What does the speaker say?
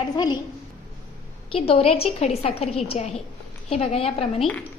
झाली की दोऱ्याची खडीसाखर घ्यायची आहे. हे बघा, याप्रमाणे.